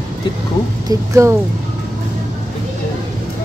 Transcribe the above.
Thịt cú. Thịt cừu.